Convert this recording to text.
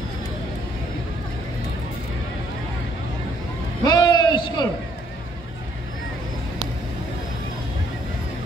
Bicycle.